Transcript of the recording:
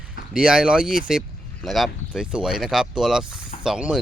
DI 120 นะครับ สวยๆนะครับ ตัวละ